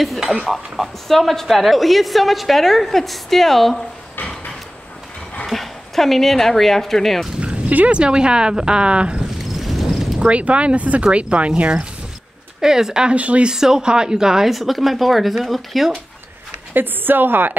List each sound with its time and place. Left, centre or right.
0.2 s speech: centre
0.5 s a woman's voice: centre
5.5 s speech: centre
7.3 s a sound: right
7.9 s speech: right
9.6 s a sound: centre
10.2 s speech: right
12.5 s speech: centre
13.1 s speech: right
13.5 s a woman's voice: centre
16.7 s a woman's voice: right